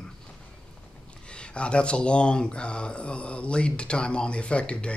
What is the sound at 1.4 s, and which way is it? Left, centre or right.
Speech, left.